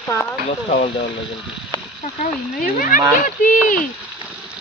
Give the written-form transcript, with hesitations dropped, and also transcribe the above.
Los kawal dewal lagi. Kakao ini.